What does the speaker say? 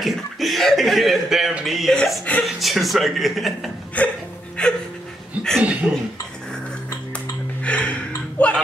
Look at his damn knees. Just like. What?